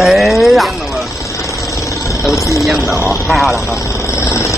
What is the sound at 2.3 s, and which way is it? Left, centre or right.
Speech, left.